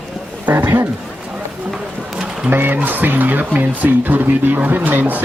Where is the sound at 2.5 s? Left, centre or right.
Right.